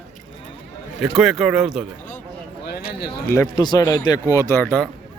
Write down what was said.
ఎక్కువ ఎక్కువ అవుతుంది. లెఫ్ట్ సైడ్ అయితే ఎక్కువ అవుతుందట.